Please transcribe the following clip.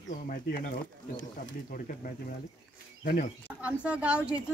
माहिती घेणार आहोत. त्याच्यात आपली थोडक्यात माहिती मिळाली. धन्यवाद. आमचं गाव जेजू.